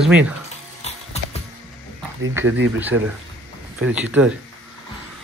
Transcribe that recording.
Jasmin. Incredibil, Sele. Felicitări.